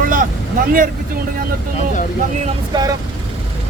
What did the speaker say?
നന്ദി അർപ്പിച്ചുകൊണ്ട് ഞാൻ നിർത്തുന്നു. നന്ദി, നമസ്കാരം.